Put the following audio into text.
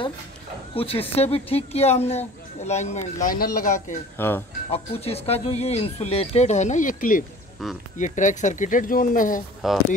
कुछ इससे भी ठीक किया हमने अलाइनमेंट लाइनर लगा के। हाँ। और कुछ इसका जो ये इंसुलेटेड है ना, ये क्लिप, ये track circuited zone में है। हाँ। तो।